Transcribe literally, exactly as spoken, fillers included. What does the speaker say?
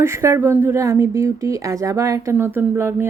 নমস্কার বন্ধুরা, আমি বিউটি। আজ আবার একটা নতুন ব্লগ নিয়ে।